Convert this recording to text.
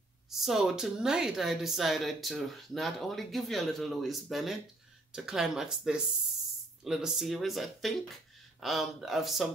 So tonight I decided to not only give you a little Louise Bennett to climax this little series, I think. I have some